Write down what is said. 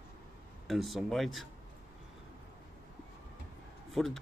and some white. For the